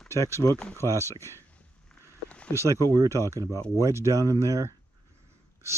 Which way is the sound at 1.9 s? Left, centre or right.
Left.